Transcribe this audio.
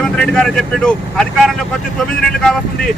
రేవంత్ రెడ్డి గారు చెప్పిండు. అధికారంలోకి వచ్చి 9 నెలలు కావస్తుంది.